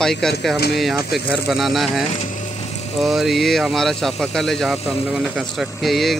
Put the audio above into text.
सफाई करके हमें यहाँ पे घर बनाना है। और ये हमारा चापाकल है जहाँ पे हम लोगों ने कंस्ट्रक्ट किया। ये